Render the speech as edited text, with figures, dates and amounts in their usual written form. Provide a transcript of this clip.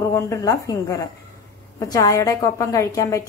കൊണ്ടുള്ള ഫിംഗർ. അപ്പോൾ ചായയുടെ ഒക്കെ ഒപ്പം കഴിക്കാൻ പറ്റിയ.